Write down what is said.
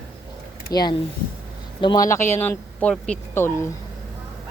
Yan. Lumalaki yan ng 4 feet tall.